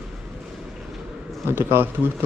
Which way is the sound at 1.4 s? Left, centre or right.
Right.